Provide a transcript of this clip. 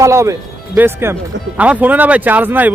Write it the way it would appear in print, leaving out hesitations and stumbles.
ভালো হবে base camp. আমার ফোনে না ভাই চার্জ নাই।